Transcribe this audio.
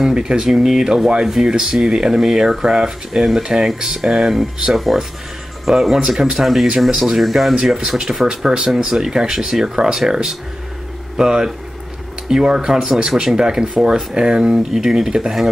Because you need a wide view to see the enemy aircraft and the tanks and so forth. But once it comes time to use your missiles or your guns, you have to switch to first person so that you can actually see your crosshairs. But you are constantly switching back and forth, and you do need to get the hang of